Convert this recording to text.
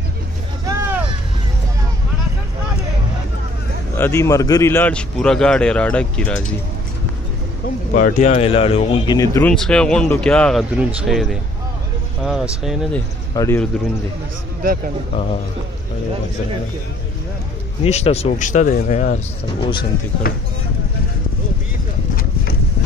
ادي مرګري لاړ شي، پوره ګاډی راډک کی راځي، پارټیانې لاړې. ګینې درون څخه غونډو کې هغه درون څخه دی، هغه څخه نه دی، ډېر درون دی. دا که نه؟ نشته څوک شته دی نه یار، تپوس هم ترې کړی.